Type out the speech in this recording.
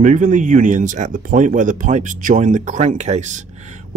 Removing the unions at the point where the pipes join the crankcase.